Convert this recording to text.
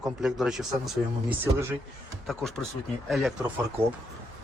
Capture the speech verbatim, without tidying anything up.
Комплект, до речі, все на своєму місці лежить. Також присутній електрофаркоп.